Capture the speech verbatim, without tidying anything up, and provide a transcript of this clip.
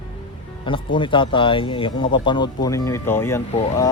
Anak po ni tatay, eh, kung mapapanood po ninyo ito, iyan po.